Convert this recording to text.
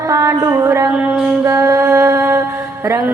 Pandurang. रंग.